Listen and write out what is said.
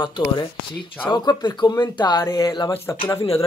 Attore. Sì, ciao. Siamo qua per commentare la partita appena finita tra